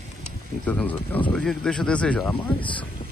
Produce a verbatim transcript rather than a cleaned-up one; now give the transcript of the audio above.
Então, tem umas coisinhas que deixa a desejar, mas...